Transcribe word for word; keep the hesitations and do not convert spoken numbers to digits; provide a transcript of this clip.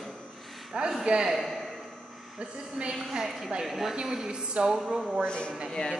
That was good. Let's just make like Keep doing that. working with you so rewarding that he Yeah.